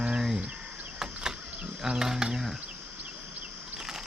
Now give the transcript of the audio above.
อะไรอ่ะ